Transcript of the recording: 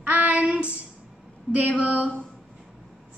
And they were